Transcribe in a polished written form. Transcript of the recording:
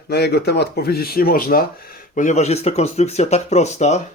Na jego temat powiedzieć nie można, ponieważ jest to konstrukcja tak prosta.